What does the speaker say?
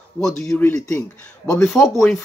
What do you really think? But before going